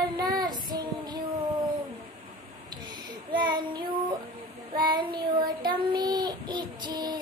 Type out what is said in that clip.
Nursing you. When your tummy itches.